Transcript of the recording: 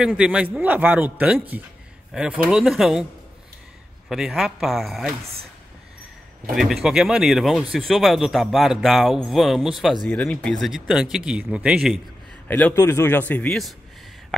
Perguntei, mas não lavaram o tanque? Aí ele falou, não. Falei, rapaz. Eu falei, de qualquer maneira, vamos, se o senhor vai adotar Bardahl, vamos fazer a limpeza de tanque aqui, não tem jeito. Aí ele autorizou já o serviço.